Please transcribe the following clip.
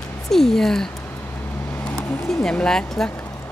Szia! Hát így nem látlak.